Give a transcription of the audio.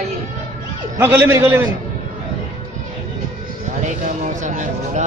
ना गले में, गले में। जाड़े का मौसम है भोला।